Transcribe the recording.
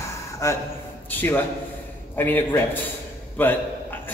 Sheila, I mean, it ripped, but.